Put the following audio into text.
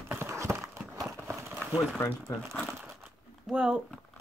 What is frangipane? Well,